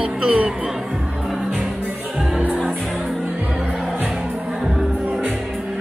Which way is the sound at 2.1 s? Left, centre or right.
Right.